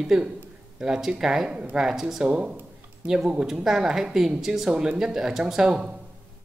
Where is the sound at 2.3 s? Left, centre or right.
Right.